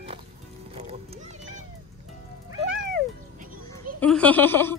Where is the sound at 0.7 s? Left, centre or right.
Centre.